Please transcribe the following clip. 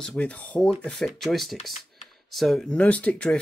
With Hall effect joysticks. So no stick drift.